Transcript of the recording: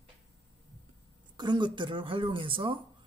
그런 것들을 활용해서.